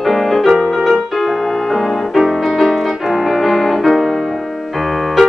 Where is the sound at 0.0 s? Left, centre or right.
Centre.